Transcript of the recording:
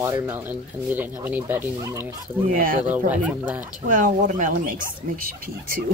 Watermelon, and they didn't have any bedding in there, so they might be a little wet from that too. Well, watermelon makes you pee too.